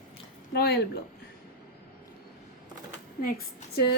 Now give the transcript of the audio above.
Royal blue. Next.